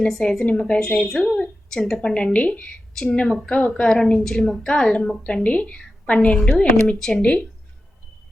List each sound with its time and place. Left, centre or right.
0.0 s a woman's voice: centre
2.9 s a woman's voice: centre
3.9 s a woman's voice: centre